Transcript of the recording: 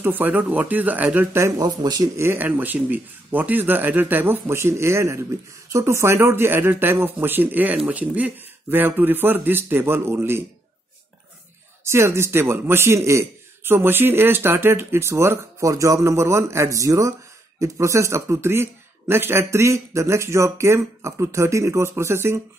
To find out what is the idle time of machine A and machine B. What is the idle time of machine A and idle B? So to find out the idle time of machine A and machine B, we have to refer this table only. See here this table, machine A. So machine A started its work for job number 1 at 0. It processed up to 3. Next at 3, the next job came up to 13, it was processing.